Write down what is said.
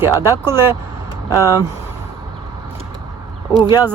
А деколи ув'язані.